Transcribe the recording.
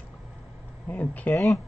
Okay.